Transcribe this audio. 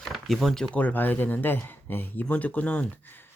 이번 주 거를 봐야 되는데, 예, 이번 주 거는